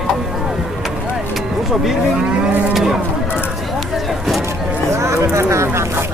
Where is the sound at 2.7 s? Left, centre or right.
Centre.